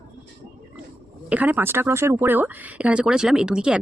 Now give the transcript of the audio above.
এখানে 5টা ক্রসের উপরেও এখানে যে করেছিলাম এই দুদিকে।